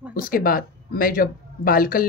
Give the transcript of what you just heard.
उसके बाद मैं जब बालकल।